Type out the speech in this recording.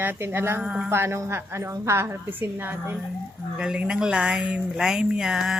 Natin alam kung paano ano ang haharbisin natin. Ang galing ng lime. Lime yan.